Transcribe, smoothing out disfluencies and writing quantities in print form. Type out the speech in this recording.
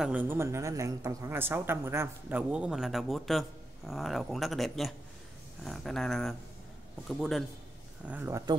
Trọng lượng của mình nó nặng tầm khoảng là 600 g. Đầu búa của mình là đầu búa trơn. Đó, đầu cũng rất là đẹp nha. Cái này là một cái búa đinh loại trung.